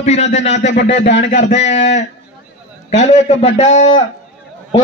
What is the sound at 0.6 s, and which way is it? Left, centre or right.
Speech, left.